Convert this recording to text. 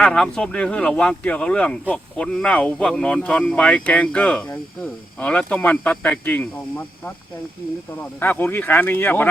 ถ้าทำส้มนี่คือระวังเกี่ยวกับเรื่องพวกคนเน่า พวกหนอนชอนใบ แกงเกอร์ แกงเกอร์ อ๋อ แล้วต้องหมั่นตัดแต่งกิ่ง ต้องมาตัดแต่งกิ่งนี่ตลอดเลย ถ้าคนขี้คร้านนี่เยียะบ่